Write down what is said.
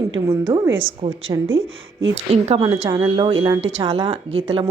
ఇంటి ముందు వేసుకోవచ్చండి. ఇంకా మన ఛానల్లో ఇలాంటి చాలా గీతల.